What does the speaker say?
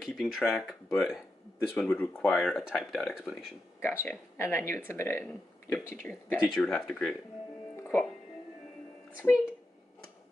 Keeping track, but this one would require a typed out explanation. Gotcha. And then you would submit it and your teacher. The teacher would have to grade it. Cool. Sweet.